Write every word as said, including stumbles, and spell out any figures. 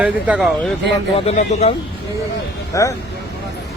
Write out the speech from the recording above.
এদিক তাকাও, এই তোমার তোমাদের না দোকান? হ্যাঁ।